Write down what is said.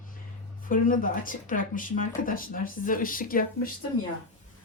Fırını da açık bırakmışım arkadaşlar. Size ışık yakmıştım ya.